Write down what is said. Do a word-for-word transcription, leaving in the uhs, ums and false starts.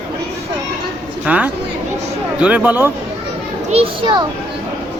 হ্যাঁ, জোরে বলো। দৃশ্য।